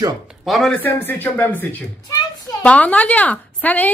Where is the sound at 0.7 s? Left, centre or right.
Left.